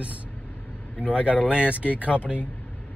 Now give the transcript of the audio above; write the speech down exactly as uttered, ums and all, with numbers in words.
You know, I got a landscape company.